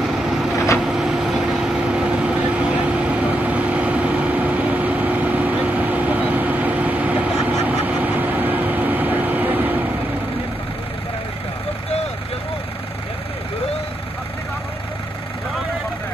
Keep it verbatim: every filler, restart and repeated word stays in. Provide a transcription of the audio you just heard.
(no speech)